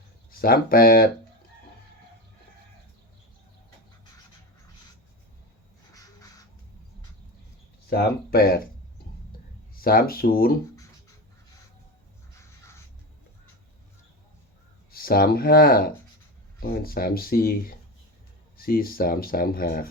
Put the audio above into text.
38 38 30 35 บ่แม่น 34 43 35